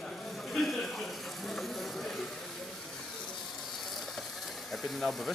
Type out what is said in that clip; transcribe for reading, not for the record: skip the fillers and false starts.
Heb je er nou bewust?